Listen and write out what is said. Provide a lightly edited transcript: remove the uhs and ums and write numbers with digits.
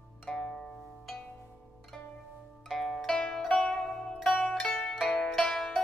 (no speech)